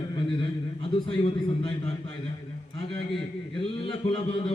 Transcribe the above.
ಬಂದಿದೆ. ಅದು ಸಹ ಇವತ್ತು ಸಂದಾಯಿತ ಆಗ್ತಾ ಇದೆ. ಹಾಗಾಗಿ ಎಲ್ಲ ಕುಲ ಬಾಂಧವರು.